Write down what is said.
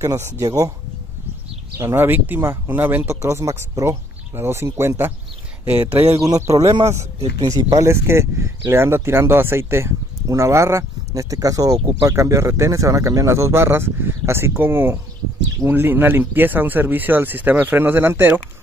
Que nos llegó la nueva víctima, una Vento Crossmax Pro, la 250. Trae algunos problemas. El principal es que le anda tirando aceite una barra. En este caso ocupa cambio de retenes, se van a cambiar las dos barras, así como una limpieza, un servicio al sistema de frenos delantero.